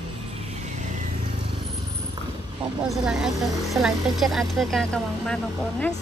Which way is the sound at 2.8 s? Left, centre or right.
Centre.